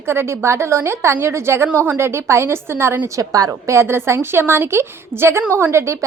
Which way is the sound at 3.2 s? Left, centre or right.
Right.